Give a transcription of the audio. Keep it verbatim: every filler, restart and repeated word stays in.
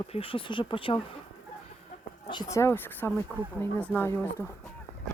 Щось уже почав. Чи це ось самий крупний, не знаю. Ось до.